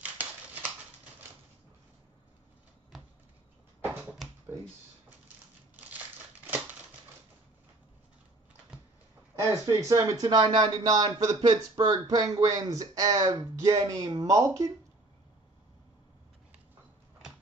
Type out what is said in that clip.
Base. SP excitement to 999 for the Pittsburgh Penguins, Evgeny Malkin.